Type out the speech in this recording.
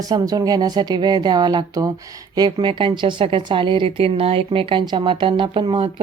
समजून घेण्यासाठी वेळ द्यावा लागतो. एकमेकांच्या सगळ्या चालीरीतींना, एकमेकांच्या मतांना पण महत्त्व.